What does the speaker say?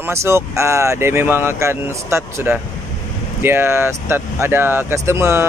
Masuk, dia memang akan start sudah. Dia start ada customer.